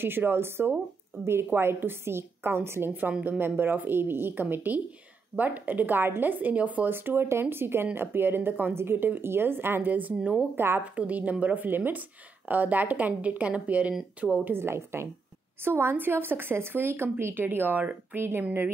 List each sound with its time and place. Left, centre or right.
0.0 s speech: right
10.5 s speech: right
10.8 s speech: right
14.5 s a woman's voice: right